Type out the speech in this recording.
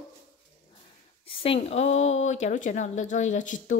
Sink, ô, cas lub tsev no zoo li lawv tsis tu.